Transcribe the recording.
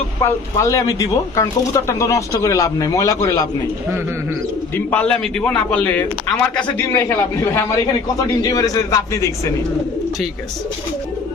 পারলে আমি দিব, কারণ কবুতরটা তো নষ্ট করে লাভ নাই, ময়লা করে লাভ নেই। হুম হুম হুম ডিম পারলে আমি দিব, না পারলে আমার কাছে ডিম রেখে লাভ নেই ভাই। আমার এখানে কত ডিম জমে রয়েছে আপনি দেখছেনই। ঠিক আছে।